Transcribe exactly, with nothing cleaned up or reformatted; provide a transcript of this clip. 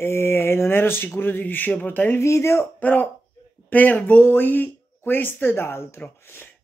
E non ero sicuro di riuscire a portare il video, però per voi questo ed altro.